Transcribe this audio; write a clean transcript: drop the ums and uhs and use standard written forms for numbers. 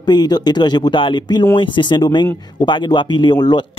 Peyi etranje pou ta ale pi lwen, se Sendomeng, ou pa gen dwa pile yon lòt.